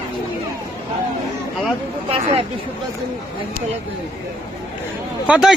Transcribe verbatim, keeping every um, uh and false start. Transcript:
কত?